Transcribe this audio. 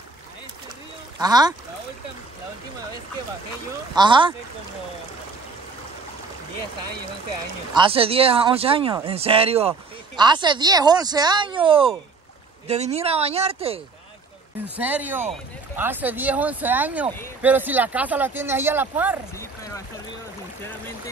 A este río. Ajá. La última vez que bajé yo, Ajá. hace como 10 años, 11 años. Hace 10, 11 años, ¿en serio? Hace 10, 11 años de venir a bañarte. ¿En serio? Hace 10, 11 años. Pero si la casa la tienes ahí a la par. Sí, pero ese río, sinceramente,